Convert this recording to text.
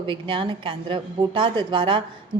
વિજ્ઞાન કેન્દ્ર બોટાદ દ્વારા.